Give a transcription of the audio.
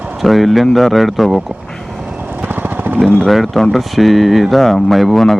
So ಇಲ್ಲಿಂದ right ತೊಗೋಬೇಕು. ಇಲ್ಲಿಂದ ರೈಟ್ ತೊಗೊಂಡ್ರೆ ಸೀದಾ ಮಹಬೂಬ್ನಗರ.